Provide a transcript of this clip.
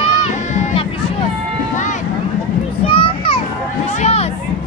Na, Precious. Precious. Precious.